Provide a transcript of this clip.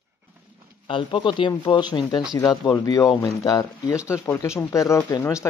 Al poco tiempo su intensidad volvió a aumentar, y esto es porque es un perro que no está